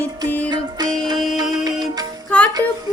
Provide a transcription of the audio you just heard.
நினைத்திருப்பேன். காட்டு.